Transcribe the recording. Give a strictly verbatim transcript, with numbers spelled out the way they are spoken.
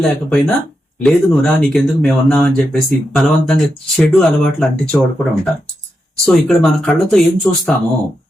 లేకపోయినా లేదు నువ్వు రా, నీకెందుకు మేము ఉన్నామని చెప్పేసి బలవంతంగా చెడు అలవాట్లు అంటించేవాడు కూడా ఉంటారు. సో ఇక్కడ మన కళ్ళతో ఏం చూస్తామో.